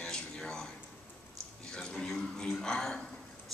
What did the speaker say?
Management of the airline. Because when you are